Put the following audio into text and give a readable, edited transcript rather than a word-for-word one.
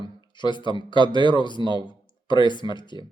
Щось там Кадиров знов при смерті.